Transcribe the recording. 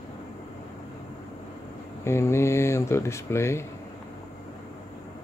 Ini untuk display.